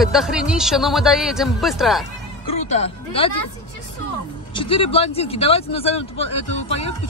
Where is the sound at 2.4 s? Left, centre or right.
Centre.